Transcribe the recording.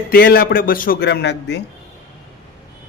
તેલ આપણે 200 ગ્રામ નાખી દઈએ.